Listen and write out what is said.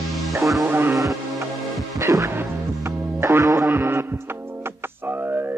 Two.